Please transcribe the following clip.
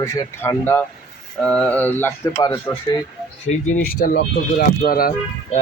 ঠান্ডা লাগতে পারে। তো সেই জিনিসটা লক্ষ্য করে আপনারা।